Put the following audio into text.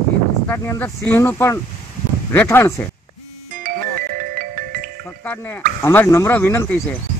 ગીર વિસ્તારની અંદર સિંહનું પણ રહેઠાણ છે. તો સરકારને અમારી નમ્ર વિનંતી છે.